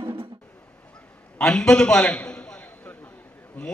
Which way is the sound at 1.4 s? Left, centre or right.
Centre.